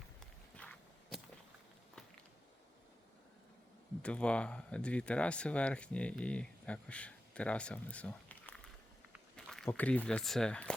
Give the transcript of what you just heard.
Дві тераси верхні і також тераса внизу. Покрівля — це